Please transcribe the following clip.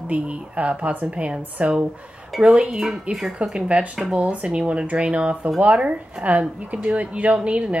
pots and pans. So really, if you're cooking vegetables and you want to drain off the water, you can do it. You don't need an